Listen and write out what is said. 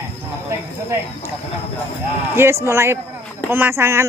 Yes, mulai pemasangan.